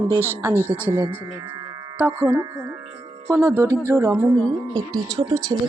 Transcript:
সন্দেশ আনিতেছিলেন। তখন কোন দরিদ্র রমণী একটি ছোট ছেলে।